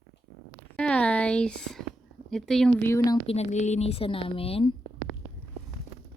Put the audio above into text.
Guys, ito yung view ng pinaglilinisan namin.